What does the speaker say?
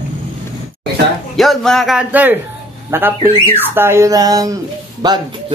Yon mga kanter, naka-previous tayo ng bag.